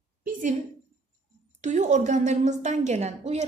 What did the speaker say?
Bizim duyu organlarımızdan gelen uyarı.